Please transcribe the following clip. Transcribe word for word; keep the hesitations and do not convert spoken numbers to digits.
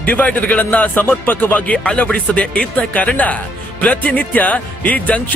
ಡಿವೈಡರ್ಗಳನ್ನ ಸಮರ್ಪಕವಾಗಿ ಅಳವಡಿಸದೆ ಇದ್ದ ಕಾರಣ ಪ್ರತಿನಿತ್ಯ ಈ ಜಂಕ್ಷನ್.